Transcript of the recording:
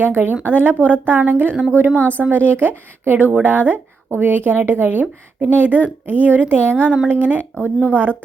കഴിയും. അതല്ല പുറത്താണെങ്കിൽ നമുക്കൊരു മാസം വരെയൊക്കെ കേടുകൂടാതെ ഉപയോഗിക്കാനായിട്ട് കഴിയും. പിന്നെ ഇത് ഈ ഒരു തേങ്ങ നമ്മളിങ്ങനെ ഒന്ന് വറുത്ത്.